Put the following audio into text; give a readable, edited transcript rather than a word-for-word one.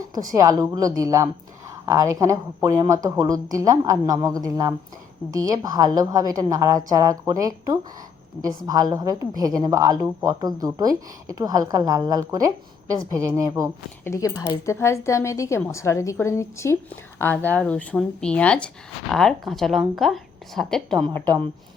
তো সেই আলুগুলো দিলাম। আর এখানে পরিমাণ মতো হলুদ দিলাম আর নমক দিলাম। দিয়ে ভালোভাবে এটা নাড়াচাড়া করে একটু বেশ ভালোভাবে একটু ভেজে নেব। আলু পটল দুটোই একটু হালকা লাল লাল করে বেশ ভেজে নেব। এদিকে ভাজতে ভাজতে আমি এদিকে মশলা রেডি করে নিচ্ছি। আদা, রসুন, পেঁয়াজ আর কাঁচা লঙ্কা, সাথে টমাটম।